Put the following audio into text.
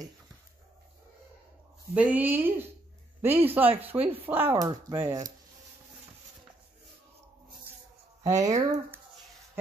Bees. Bees like sweet flowers best. Hair.